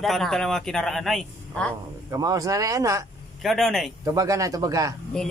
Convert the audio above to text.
Kanta na mga kinaraan, nay. Ha? Oh, kamaos na na ana. Ikaw daw, nay. Tubaga na, tubaga. Dili.